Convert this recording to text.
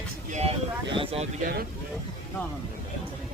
You guys all together? No.